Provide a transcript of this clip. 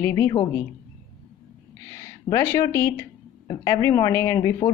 भी होगी। Brush your teeth every morning and before।